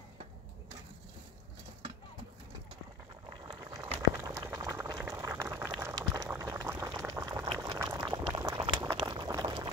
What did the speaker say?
(no speech)